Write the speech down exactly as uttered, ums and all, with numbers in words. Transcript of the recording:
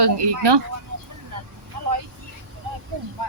บิ่งอีกเนาะ